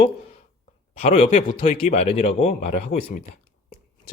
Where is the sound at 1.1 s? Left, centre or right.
Centre.